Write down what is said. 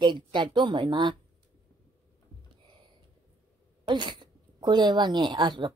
ていきたいと思います。よし。これはね、あ、そうだ。